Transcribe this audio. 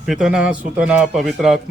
ಪಿತನ, ಸುತನ, ಪವಿತ್ರಾತ್ಮ.